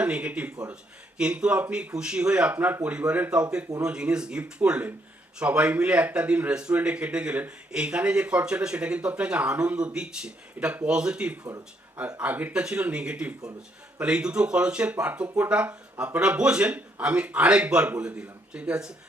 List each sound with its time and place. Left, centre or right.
0.0 s speech: centre
12.2 s speech: right
12.5 s speech: centre